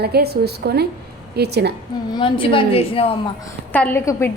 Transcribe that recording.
వాళ్ళకే చూసుకొని ఇచ్చిన. మంచి పని చేసినావమ్మ. తల్లికి బిడ్డ.